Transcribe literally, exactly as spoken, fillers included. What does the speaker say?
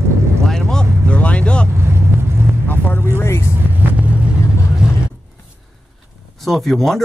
Line them up. They're lined up. How far do we race? So if you wonder